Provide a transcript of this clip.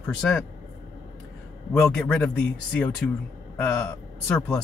Percent will get rid of the CO2 surplus.